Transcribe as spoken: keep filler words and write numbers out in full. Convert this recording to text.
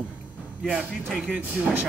Yeah, if you take it to a shop.